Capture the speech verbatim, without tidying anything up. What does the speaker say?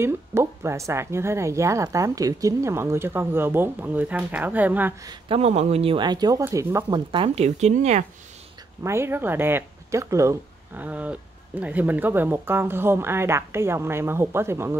Bút và sạc như thế này, giá là tám triệu chín nha mọi người cho con G bốn, mọi người tham khảo thêm ha. Cảm ơn mọi người nhiều, ai chốt thì inbox mình tám triệu chín nha. Máy rất là đẹp, chất lượng. À, này thì mình có về một con thôi, hôm ai đặt cái dòng này mà hụt á thì mọi người.